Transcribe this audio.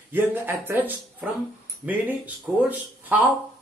Young athletes from many schools have